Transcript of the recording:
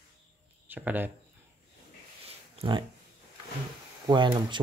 Rất là đẹp. Đấy. Que là một số.